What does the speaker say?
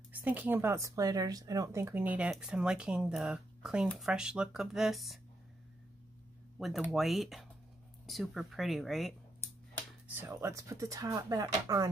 Was thinking about splatters. I don't think we need it because I'm liking the clean, fresh look of this with the white. Super pretty, right? So let's put the top back on.